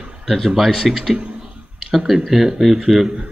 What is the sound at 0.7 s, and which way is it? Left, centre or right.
A man's voice, centre.